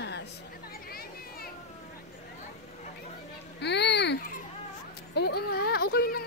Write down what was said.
Oo nga, okay na.